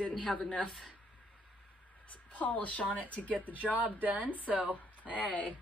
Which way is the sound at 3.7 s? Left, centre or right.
Right.